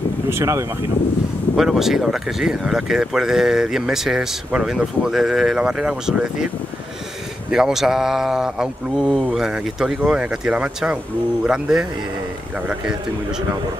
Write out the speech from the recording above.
Ilusionado, imagino. Bueno, pues sí, la verdad es que sí. La verdad es que después de 10 meses, bueno, viendo el fútbol desde la barrera, como se suele decir, llegamos a un club histórico en Castilla-La Mancha, un club grande, y la verdad es que estoy muy ilusionado por